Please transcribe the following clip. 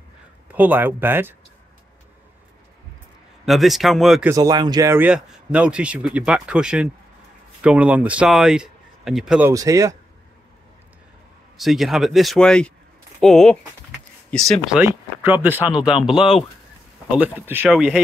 Pull-out bed. Now this can work as a lounge area. Notice you've got your back cushion going along the side and your pillows here. So you can have it this way, or you simply grab this handle down below. I'll lift it to show you here.